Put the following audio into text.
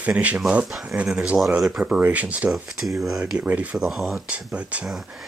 Finish him up, and then there's a lot of other preparation stuff to get ready for the haunt. But